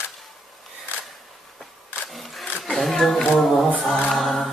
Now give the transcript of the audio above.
看灯火魔法。